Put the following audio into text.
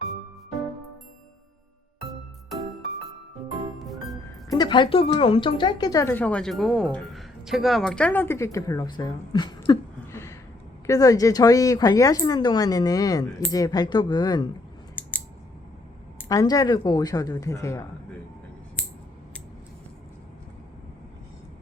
근데 발톱을 엄청 짧게 자르셔가지고 제가 막 잘라드릴 게 별로 없어요. 그래서 이제 저희 관리하시는 동안에는 이제 발톱은 안 자르고 오셔도 되세요. 아, 네, 알겠습니다.